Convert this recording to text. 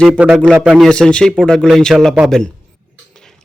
যে প্রোডাক্টগুলো আপনারা নিয়েছেন সেই প্রোডাক্টগুলো ইনশাল্লাহ পাবেন।